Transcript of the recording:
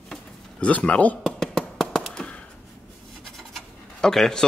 Is this metal? Okay, so